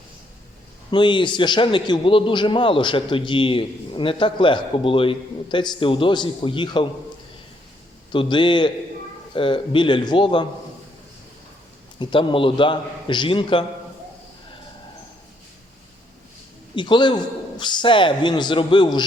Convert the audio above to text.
Ну і священників було дуже мало ще тоді, не так легко було. І отець Теодозій поїхав туди біля Львова, і там молода жінка. І коли все він зробив.